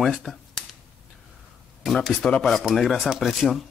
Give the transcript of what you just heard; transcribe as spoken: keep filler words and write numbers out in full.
Esta. Una pistola para poner grasa a presión.